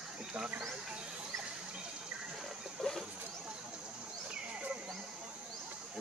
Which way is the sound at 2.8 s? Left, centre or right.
Centre.